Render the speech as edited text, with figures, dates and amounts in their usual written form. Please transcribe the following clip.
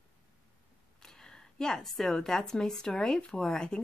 Yeah, so that's my story for, I think